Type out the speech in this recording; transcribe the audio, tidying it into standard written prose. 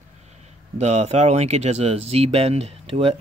The throttle linkage has a Z-bend to it.